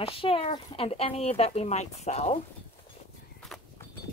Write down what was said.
To share and any that we might sell.